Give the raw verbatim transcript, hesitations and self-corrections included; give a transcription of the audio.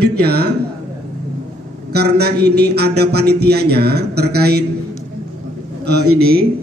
Selanjutnya, karena ini ada panitianya terkait uh, ini.